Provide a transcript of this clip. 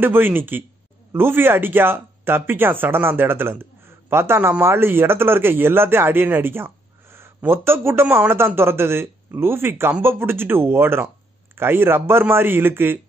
போய் நிக்கி. லூஃபியை அடிக்கா தப்பிக்கான் சடனா அந்த இடத்துல இருந்து. பார்த்தா நம்ம ஆளு இடத்துல இருக்க எல்லாத்தையும் அடியன்னு அடிக்கான். மொத்த கூட்டமும் அவனை தான் துரத்துது. லூஃபி கம்பை பிடிச்சிட்டு ஓடுறான். கை ரப்பர் மாதிரி இழுக்கு.